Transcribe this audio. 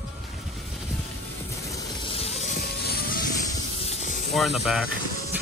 Or in the back.